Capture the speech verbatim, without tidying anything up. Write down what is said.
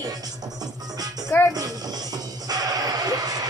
Kirby.